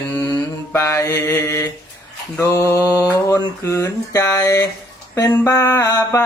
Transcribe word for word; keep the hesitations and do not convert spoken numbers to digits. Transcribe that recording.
ไป โดนขืนใจเป็นบ้าใบ